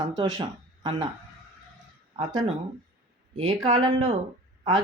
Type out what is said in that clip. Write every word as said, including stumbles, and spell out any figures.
సంతోషం అన్నా. అతను ఏ కాలంలో.